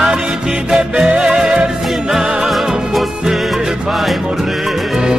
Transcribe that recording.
Pare de beber, senão você vai morrer.